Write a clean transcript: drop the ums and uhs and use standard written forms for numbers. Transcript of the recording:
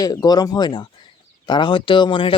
গরম হয় না, তারা হয়তো মনে হয়।